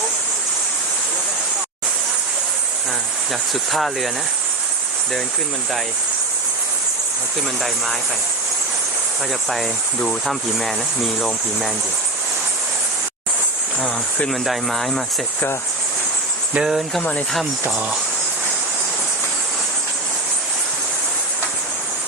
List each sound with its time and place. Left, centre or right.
3.7 s speech: centre
9.5 s speech: centre
14.3 s speech: centre
16.6 s speech: centre
17.0 s speech: left